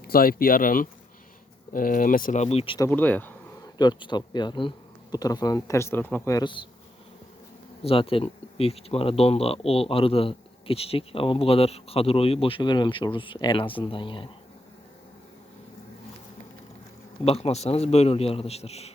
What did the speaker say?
Zayıf bir arının mesela bu 3 çıta burada ya. 4 çıtalık bir arının bu tarafından ters tarafına koyarız. Zaten büyük ihtimalle donda o arı da geçecek ama bu kadar kadroyu boşa vermemiş oluruz en azından yani. Bakmazsanız böyle oluyor arkadaşlar.